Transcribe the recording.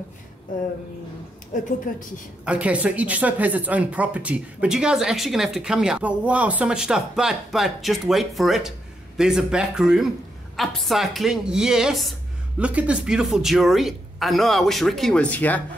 A property. Okay, so each soap has its own property. But you guys are actually going to have to come here. But wow, so much stuff. But just wait for it. There's a back room. Upcycling, yes. Look at this beautiful jewelry. I know, I wish Ricky was here.